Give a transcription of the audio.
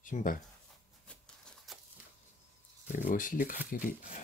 신발, 그리고 실리카겔이.